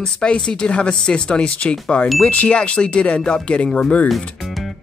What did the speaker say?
Spacey did have a cyst on his cheekbone, which he actually did end up getting removed.